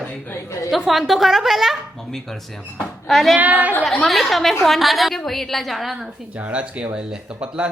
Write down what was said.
તો ફોન તો કરો પહેલા. મમ્મી કરશે હમણાં. અરે મમ્મી, તમે ફોન કરો કે ભાઈ એટલા જાડા નથી. જાડા જ કહેવાય લે, તો પતલા.